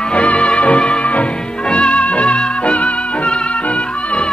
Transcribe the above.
(no speech)